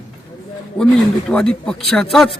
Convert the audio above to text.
व मी हिंदुत्ववादी पक्षाचाच.